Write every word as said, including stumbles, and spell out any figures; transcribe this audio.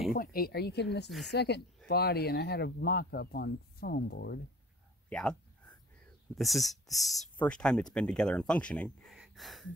Point eight. Are you kidding? This is the second body, and I had a mock-up on foam board. Yeah. This is this is the first time it's been together and functioning.